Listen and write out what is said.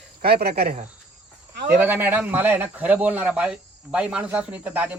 काय प्रकार आहे हा? हे बघा मॅडम, मला आहे ना खरं बोलणारा बाई बाई माणूस असून इथं दादे.